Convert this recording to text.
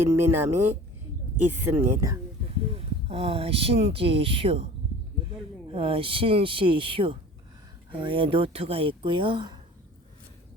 미남이 있습니다. 신지휴, 신시휴의 노트가 있고요.